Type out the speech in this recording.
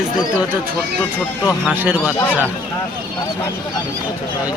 দেখতে পাচ্ছ ছোট্ট ছোট্ট হাঁসের বাচ্চা, ছোট্ট ছোট্ট। ওই।